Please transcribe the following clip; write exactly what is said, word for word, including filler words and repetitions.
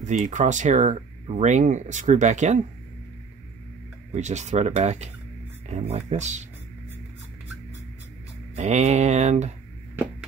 The crosshair ring screwed back in. We just thread it back in like this. And